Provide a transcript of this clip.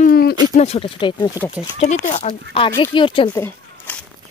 इतना छोटा छोटा, इतना छोटा छोटा। चलिए तो आगे की ओर चलते हैं।